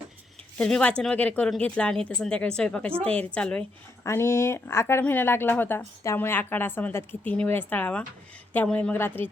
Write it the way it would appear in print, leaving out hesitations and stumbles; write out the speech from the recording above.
तर मी वाचन वगैरे करून घेतलं आणि ते संध्याकाळी स्वयंपाकाची तयारी चालू आहे. आणि आखाड महिना लागला होता, त्यामुळे आखाड असं म्हणतात की 3 वेळेस तळावा, त्यामुळे मग रात्री.